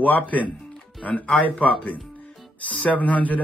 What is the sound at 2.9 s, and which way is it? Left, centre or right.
Speech, left.